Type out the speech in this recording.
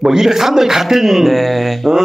뭐 203동이 같은 네.